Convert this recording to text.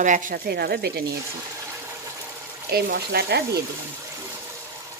একসাথে এভাবে বেটে নিয়েছি। এই মশলাটা দিয়ে দিলাম।